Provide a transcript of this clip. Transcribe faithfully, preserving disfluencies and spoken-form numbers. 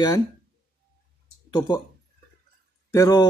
Yan. Ito po. Pero